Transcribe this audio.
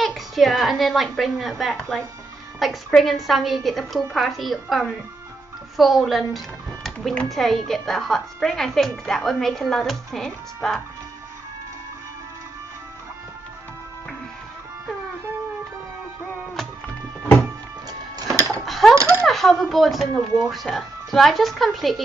Next year, and then like bring that back, like spring and summer you get the pool party, fall and winter you get the hot spring. I think that would make a lot of sense, but how come my hoverboard's in the water? Did I just completely